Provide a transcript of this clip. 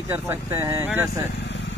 कर सकते हैं। जैसे।